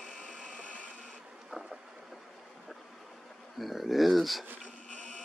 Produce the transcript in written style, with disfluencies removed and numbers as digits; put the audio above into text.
There it is.